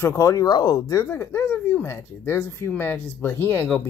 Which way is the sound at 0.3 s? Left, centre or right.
Left.